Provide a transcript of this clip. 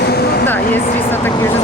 Ну так, є, звісно, такі.